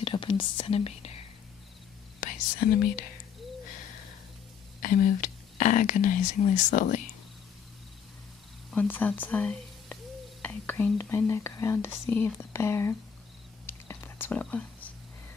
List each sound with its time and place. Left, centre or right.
0.0 s speech: centre
4.8 s speech: left
8.6 s speech: centre
13.7 s whispering: centre